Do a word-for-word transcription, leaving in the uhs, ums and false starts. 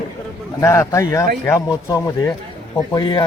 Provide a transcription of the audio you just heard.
आणि आता या या महोत्सवामध्ये पपई.